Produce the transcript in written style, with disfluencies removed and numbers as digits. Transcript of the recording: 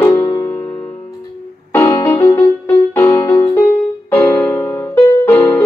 (no speech)